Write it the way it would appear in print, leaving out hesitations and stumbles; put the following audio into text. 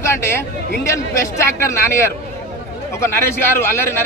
ఎందుకంటే Indian best actor Nani గారు, ఒక నరేష్ గారు, అల్లరి.